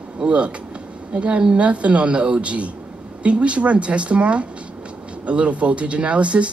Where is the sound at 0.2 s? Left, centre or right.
Right.